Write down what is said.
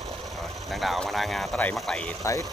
Rồi, đang đào mà đang tới đây mất đầy tới.